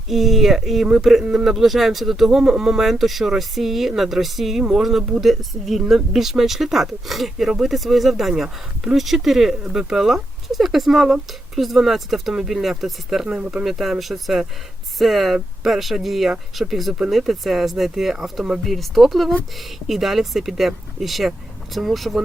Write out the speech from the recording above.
І ми наближаємося до того моменту, що над Росією можна буде вільно більш-менш літати і робити свої завдання. Плюс 4 БПЛА, щось якось мало, плюс 12 автомобільні автоцистерни. Ми пам'ятаємо, що це перша дія, щоб їх зупинити, це знайти автомобіль з топливом, і далі все піде іще. Тому що вони.